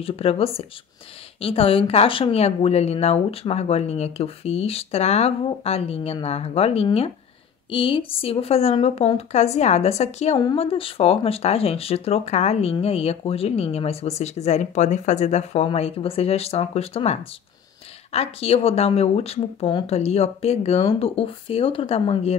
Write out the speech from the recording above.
Para vocês. Então, eu encaixo a minha agulha ali na última argolinha que eu fiz, travo a linha na argolinha e sigo fazendo meu ponto caseado. Essa aqui é uma das formas, tá, gente, de trocar a linha e a cor de linha, mas se vocês quiserem, podem fazer da forma aí que vocês já estão acostumados. Aqui eu vou dar o meu último ponto ali, ó, pegando o feltro da mangueira.